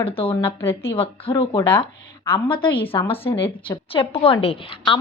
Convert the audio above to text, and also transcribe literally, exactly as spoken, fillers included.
పడుతూ ఉన్న ప్రతి ఒక్కరూ కూడా అమ్మతో ఈ సమస్య అనేది చెప్ చెప్పుకోండి.